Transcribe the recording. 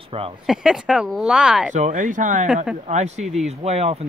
sprouts. It's a lot. So anytime I see these way off in